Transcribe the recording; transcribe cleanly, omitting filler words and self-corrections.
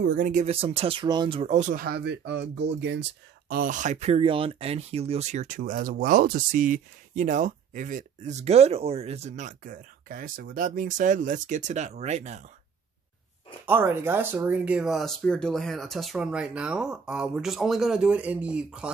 We're going to give it some test runs. We'll also have it go against Hyperion and Helios here too as well to see, you know, if it is good or is it not good. Okay, so with that being said, let's get to that right now. Alrighty guys, so we're going to give Spirit Dullahan a test run right now. We're just only going to do it in the